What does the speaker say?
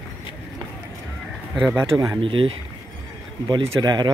र बाटोमा हामीले बलि चढाएर।